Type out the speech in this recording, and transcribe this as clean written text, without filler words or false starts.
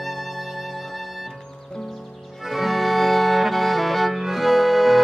(no speech)